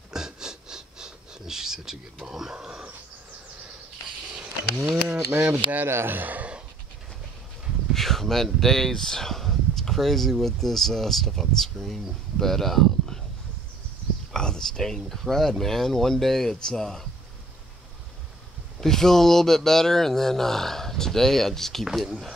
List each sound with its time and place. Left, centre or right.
0.1 s a sound: centre
5.4 s speech: right
5.9 s speech: right
7.9 s speech: centre
14.3 s speech: centre
18.8 s speech: centre
21.8 s speech: centre